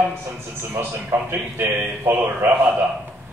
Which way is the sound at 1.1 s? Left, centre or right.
Right.